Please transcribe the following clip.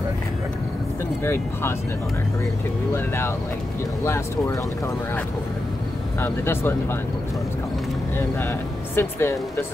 It's been very positive on our career too. We let it out like, you know, last tour on the Color Morale tour, the Desolate and Divine tour is what it was called. And since then, this